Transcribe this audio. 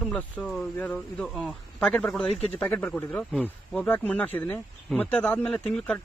Plus ಇದು packet ಬರ್ಕೊಡಿದ್ರು, 5 KG packet ಬರ್ಕೊಟ್ಟಿದ್ರು. ಗೊಬ್ಬರ ಹಾಕಿ ಮಣ್ಣು ಹಾಕ್ಸಿದೀನಿ. ಮತ್ತೆ ಅದಾದ್ಮೇಲೆ ತಿಂಗಳು ಕರೆಕ್ಟ್.